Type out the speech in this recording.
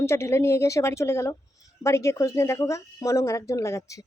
চা ঢেলে নিয়ে গিয়ে সে বাড়ি চলে গেল। বাড়ি গিয়ে খোঁজ নিয়ে দেখো গা, মলম আরেকজন লাগাচ্ছে।